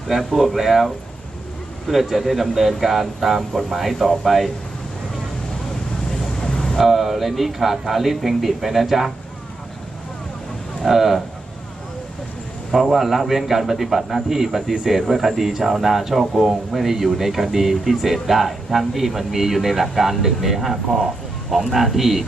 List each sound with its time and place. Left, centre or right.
0.3 s speech: centre
1.9 s speech: centre
6.1 s vehicle: centre
6.7 s a man's voice: centre
10.8 s a man's voice: centre
12.7 s a man's voice: centre